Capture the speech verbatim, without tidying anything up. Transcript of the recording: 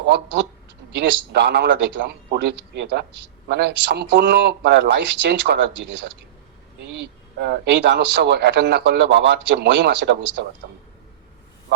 অদ্ভুত জিনিস দান আমরা দেখলাম পুরীর এটা, মানে সম্পূর্ণ মানে লাইফ চেঞ্জ করার জিনিস আর কি। এই এই দান উৎসব অ্যাটেন্ড না করলে বাবার যে মহিমা সেটা বুঝতে পারতাম না।